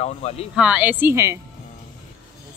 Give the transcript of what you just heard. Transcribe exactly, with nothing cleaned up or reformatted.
Brown वाली। हाँ ऐसी हैं।